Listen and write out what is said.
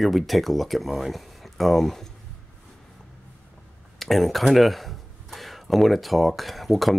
Here we take a look at mine. And kind of, I'm going to talk, we'll come